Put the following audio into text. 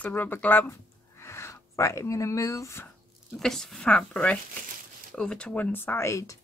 The rubber glove. Right, I'm going to move this fabric over to one side.